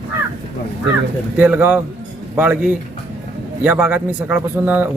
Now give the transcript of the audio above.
तेलगाव, बाळगी या भागात मी सकाळपासून.